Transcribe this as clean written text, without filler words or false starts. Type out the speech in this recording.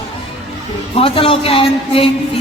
ขอสโลแกนเพลง